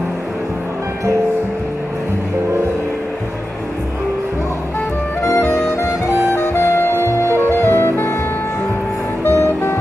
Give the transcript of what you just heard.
(no speech)